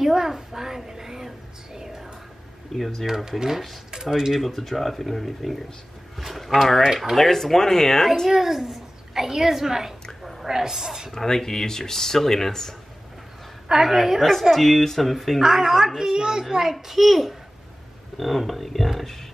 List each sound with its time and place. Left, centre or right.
0.0 s a woman's voice: centre
2.7 s speech: centre
3.3 s a child's voice: centre
4.5 s speech: centre
8.3 s a child's voice: centre
11.1 s speech: centre
13.7 s a child's voice: centre
14.5 s speech: centre
15.4 s a child's voice: centre
16.4 s a child's voice: centre
18.1 s speech: centre